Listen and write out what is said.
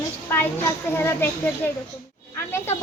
পাইকা চেহারা দেখতে যেরকম। আমি একটা।